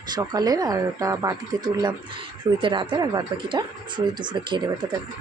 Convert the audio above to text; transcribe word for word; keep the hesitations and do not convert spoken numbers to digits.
সকালের, আর ওটা বাটিতে তুললাম সুরিতে রাতের, আর বাদ বাকিটা সুরিত দুপুরে খেয়ে নেবে। তো দেখো।